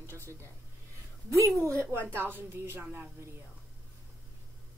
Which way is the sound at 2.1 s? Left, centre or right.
Right.